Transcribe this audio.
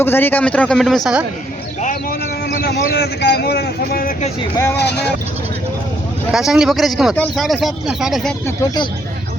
झाली का मित्रांनो, कमेंटमध्ये सांगा. काय मौलाना म्हणा, मौलानाचं काय, मौलाना सांभाळायला कशी? काय सांगली बकऱ्याची किंमत? टोटल 7.5 ना, 7.5 ना टोटल.